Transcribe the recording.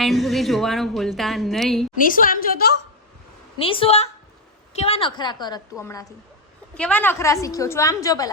And સુધી જોવાનું ભૂલતા નહીં. નીસુ, આમ જોતો. નીસુ, આ કેવા નખરા કરત તું હમણાંથી? કેવા નખરા શીખ્યો છું? આમ જો પેલા.